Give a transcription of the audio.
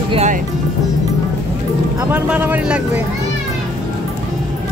আবার মারামারি লাগবে।